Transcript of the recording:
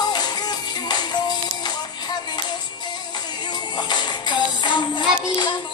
If you know what happiness is to you. 'Cause I'm happy.